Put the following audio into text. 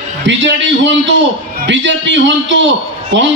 BJD ହୁଅନ୍ତୁ, BJP ହୁଅନ୍ତୁ।